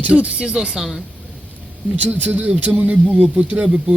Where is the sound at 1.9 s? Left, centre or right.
Right.